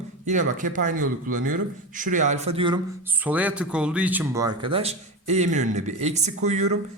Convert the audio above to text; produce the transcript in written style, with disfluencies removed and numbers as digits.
Yine bak hep aynı yolu kullanıyorum. Şuraya alfa diyorum. Sola yatık olduğu için bu arkadaş eğimin önüne bir eksi koyuyorum.